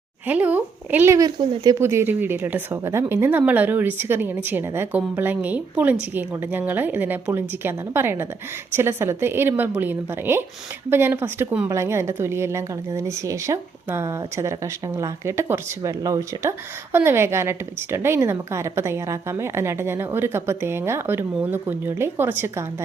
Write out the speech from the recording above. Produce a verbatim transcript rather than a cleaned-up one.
Hello, എല്ലാവർക്കും ഇന്നത്തെ പുതിയൊരു വീഡിയോയിലോട്ട് സ്വാഗതം. ഇന്ന് നമ്മളൊരു ഒഴിച്ചുകറിയാണ് ചെയ്യണത്. കുമ്പളങ്ങയും പുളിഞ്ചിക്കയും കൊണ്ട്. ഞങ്ങൾ ഇതിനെ പുളിഞ്ചിക്ക എന്നാണ് പറയണത്. ചില സ്ഥലത്ത് എരുമ്പൻ പുളിയെന്നും പറയേ. അപ്പോൾ ഞാൻ ഫസ്റ്റ് കുമ്പളങ്ങ അതിന്റെ തൊലിയെല്ലാം കളഞ്ഞതിന് ശേഷം ചതുര കഷ്ണങ്ങളാക്കിയിട്ട് കുറച്ച് വെള്ളം ഒഴിച്ചിട്ട് ഒന്ന് വേകാനായിട്ട് വെച്ചിട്ടുണ്ട്. ഇനി നമുക്ക് അരപ്പ് തയ്യാറാക്കാമേ. അതിനായിട്ട് ഞാൻ ഒരു കപ്പ് തേങ്ങ, ഒരു മൂന്ന് കുഞ്ഞുള്ളി, കുറച്ച് കാന്താരി.